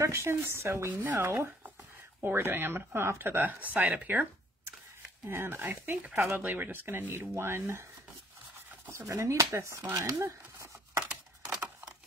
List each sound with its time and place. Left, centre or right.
0.0 s speech: right
5.2 s speech: right
8.9 s speech: right
10.1 s a sound: right